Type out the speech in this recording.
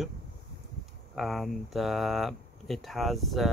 And it has